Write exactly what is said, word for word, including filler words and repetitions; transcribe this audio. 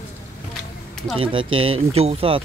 Hiện tại chế chú sao.